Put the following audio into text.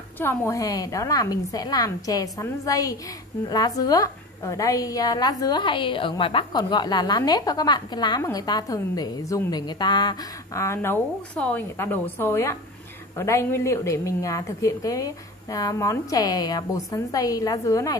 Cho mùa hè đó là mình sẽ làm chè sắn dây lá dứa. Ở đây lá dứa hay ở ngoài Bắc còn gọi là lá nếp đó các bạn, cái lá mà người ta thường để dùng để người ta nấu xôi, người ta đổ xôi á. Ở đây nguyên liệu để mình thực hiện cái món chè bột sắn dây lá dứa này.